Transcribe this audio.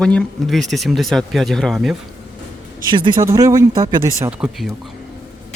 275 грамів, 60 гривень та 50 копійок.